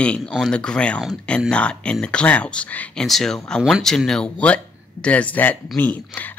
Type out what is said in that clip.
On the ground and not in the clouds. And so I wanted to know, what does that mean?